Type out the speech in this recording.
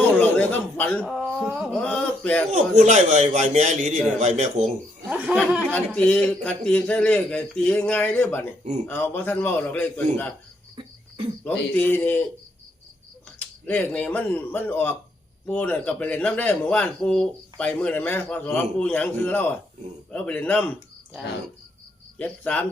เราในคำฝัน โอ้ เออแปลก โอ้ ผู้ไล่ไหว้แม่อีหลีดินี่ ไหว้แม่โขง คันตีใส่เลขไอ้ตีง่ายเด้บัดนี้ เอา บ่ทันเว้าดอกเลขตัวนี้ก็ ผมตีนี่ เลขนี่มันออก ปู่นั่นก็ไปเล่นน้ำได้ เมื่อวานปู่ไปมื้อนั้นไหม พ.ศ. ปู่หยังซื้อแล้วอะ เราไปเล่นน้ำ จ้า 73